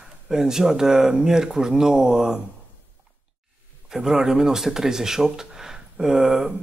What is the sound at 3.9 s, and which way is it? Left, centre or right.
Speech, centre.